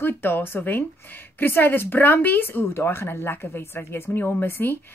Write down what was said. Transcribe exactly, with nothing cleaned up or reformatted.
Goed daarso wen. Crusaders Brumbies, ooh, daai gaan 'n lekker wedstryd wees. Moenie hom mis nie.